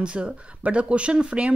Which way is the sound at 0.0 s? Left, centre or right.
Right.